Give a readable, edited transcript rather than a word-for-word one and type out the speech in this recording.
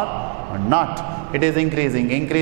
not. It is increasing.